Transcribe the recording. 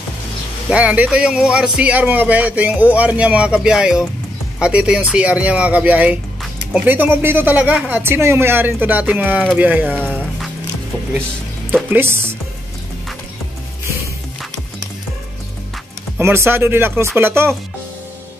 Yan, andito yung ORCR mga kabiyahe. Ito yung OR niya mga kabiyahe, oh. At ito yung CR niya mga kabiyahe. Kompletong-kompleto talaga. At sino yung may-ari nito dati mga kabiyahe? Tuklis. Tuklis. Amarsado de la Cruz pala to.